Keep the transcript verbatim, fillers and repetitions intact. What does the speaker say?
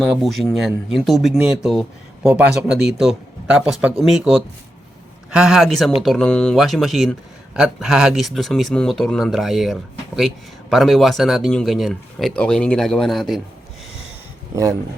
Mga bushing niyan. Yung tubig nito, pumapasok na dito. Tapos pag umikot, hahagis sa motor ng washing machine at hahagis dun sa mismong motor ng dryer. Okay? Para maiwasan natin yung ganyan. Right? Okay na yung ginagawa natin. Yan.